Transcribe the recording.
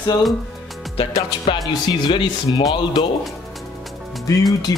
The touchpad you see is very small though. Beauty.